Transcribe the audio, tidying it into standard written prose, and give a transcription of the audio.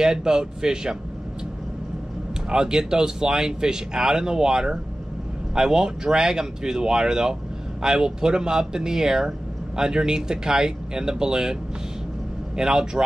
Deadboat fish them. I'll get those flying fish out in the water. I won't drag them through the water though. I will put them up in the air underneath the kite and the balloon, and I'll drop.